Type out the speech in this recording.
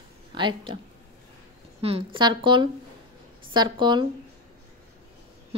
আরেকটা। Circle, circle.